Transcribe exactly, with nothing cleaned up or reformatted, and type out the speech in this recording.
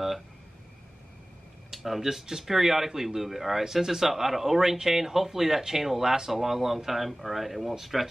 Um, just, just periodically lube it, all right? Since it's out of O-ring chain, hopefully that chain will last a long, long time, all right? It won't stretch.